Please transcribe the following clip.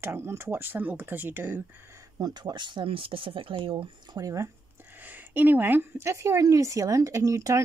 don't want to watch them, or because you do want to watch them specifically or whatever. Anyway, if you're in New Zealand and you don't